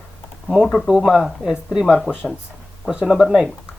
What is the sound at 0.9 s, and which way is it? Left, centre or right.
Speech, centre.